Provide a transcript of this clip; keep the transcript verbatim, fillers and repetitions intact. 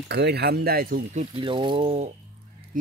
เคยทำได้สูงสุดกิโล